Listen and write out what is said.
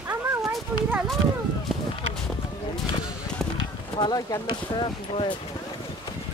आमा, वाइ पुगिरह ल।